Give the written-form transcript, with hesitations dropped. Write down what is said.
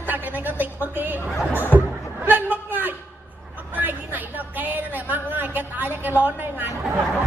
ตักจากในกระติกเมื่อกี้ เล่นมักง่าย มักง่ายที่ไหนแล้วแกนั่นแหละมักง่ายแกตายแล้วแกร้อนได้ไง